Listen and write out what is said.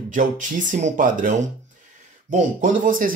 De altíssimo padrão. Bom, quando vocês